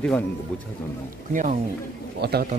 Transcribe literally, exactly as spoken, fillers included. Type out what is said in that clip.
어디 가는데 못 찾아 너. 그냥 왔다 갔다.